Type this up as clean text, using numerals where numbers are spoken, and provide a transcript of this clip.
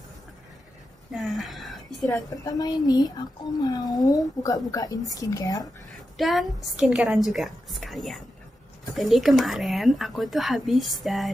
Nah, istirahat pertama ini aku mau buka-bukain skincare dan skincarean juga sekalian. Jadi kemarin aku tuh habis dari